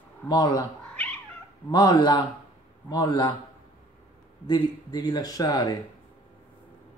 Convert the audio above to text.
Molla, molla, molla. Devi lasciare.